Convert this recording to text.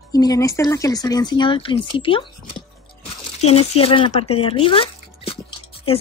Y miren, esta es la que les había enseñado al principio. Tiene cierre en la parte de arriba. Es